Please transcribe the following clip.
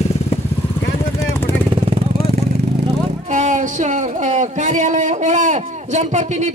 कार्यालय वडा जनप्रतिनिधि।